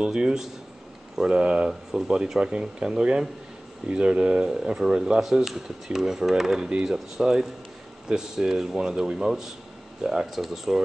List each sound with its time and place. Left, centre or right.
0.0 s speech: centre
1.7 s speech: centre